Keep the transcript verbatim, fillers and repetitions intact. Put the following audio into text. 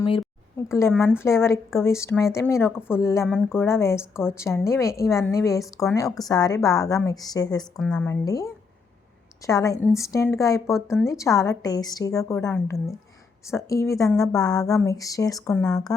మీరు మీకు lemon flavour ఎక్కువ ఇష్టమైతే మీరు ఒక ఫుల్ లెమన్ కూడా వేసుకోవచ్చండి. ఇవన్నీ వేసుకొని ఒకసారి బాగా మిక్స్ చేసేసుకుందామండి. చాలా ఇన్స్టెంట్గా అయిపోతుంది, చాలా టేస్టీగా కూడా ఉంటుంది. సో ఈ విధంగా బాగా మిక్స్ చేసుకున్నాక.